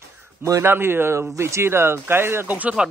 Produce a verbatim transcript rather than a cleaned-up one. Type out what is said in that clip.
mười năm thì vị trí là cái công suất hoạt.